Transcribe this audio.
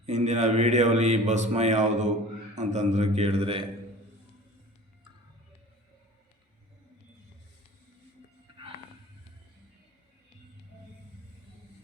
ಇಂದಿನ ವಿಡಿಯೋಲಿ ಭಸ್ಮ ಯಾವುದು ಅಂತಂದ್ರೆ ಕೇಳಿದ್ರೆ,